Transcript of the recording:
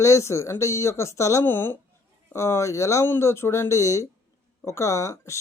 Place అంటే ఈ యొక్క స్థలము ఎలా ఉందో చూడండి. ఒక.